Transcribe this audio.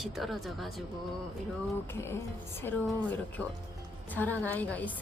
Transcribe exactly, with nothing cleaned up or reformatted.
떨어져 가지고 이렇게 새로 이렇게 자란 아이가 있어요.